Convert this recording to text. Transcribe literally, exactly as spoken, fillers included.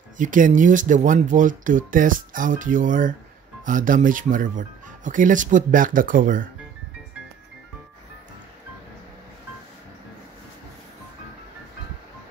You can use the one volt to test out your uh, damaged motherboard. Okay, let's put back the cover.